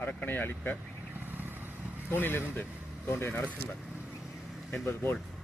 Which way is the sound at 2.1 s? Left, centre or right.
Left.